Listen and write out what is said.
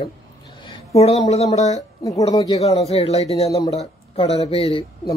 കൂടെ നമ്മൾ നമ്മുടെ കൂടെ നോക്കിയാൽ കാണാം സൈഡിലായിട്ട് ഞാൻ നമ്മുടെ കടയുടെ പേര്.